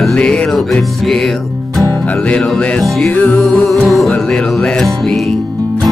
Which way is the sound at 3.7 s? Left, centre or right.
Centre.